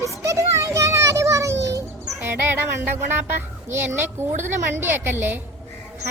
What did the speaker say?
Biscuit വാങ്ങിക്കാൻ ആര് പറഞ്ഞു? എടാ എടാ മണ്ടഗുണാപ്പ, നീ എന്നെ കൂടുതൽ മണ്ടിയാക്കല്ലേ.